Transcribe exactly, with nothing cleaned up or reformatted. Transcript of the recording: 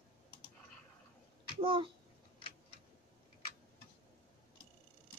Well.